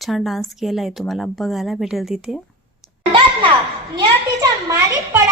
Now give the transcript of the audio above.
छान डान्स केला आहे, तुम्हाला बघायला भेटेल तिथे. म्हणतात ना, नियतीच्या मारीत.